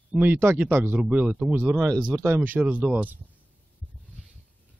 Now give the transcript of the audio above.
Ми і так, і так зробили, тому звертаємо ще раз до вас.